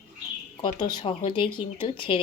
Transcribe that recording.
কত সহজেই কিন্তু ছেড়ে।